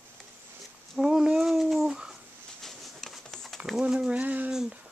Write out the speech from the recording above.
Oh no! Going around.